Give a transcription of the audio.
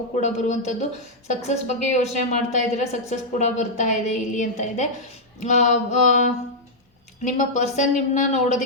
ಕೂಡ ಬರುವಂಥದ್ದು. ಸಕ್ಸಸ್ ಬಗ್ಗೆ ಯೋಚನೆ ಮಾಡ್ತಾ ಇದ್ದೀರಾ, ಸಕ್ಸಸ್ ಕೂಡ ಬರ್ತಾ ಇದೆ ಇಲ್ಲಿ ಅಂತ ಇದೆ. ನಿಮ್ಮ ಪರ್ಸನ್ ನಿಮ್ಮನ್ನ ನೋಡೋದಕ್ಕೆ.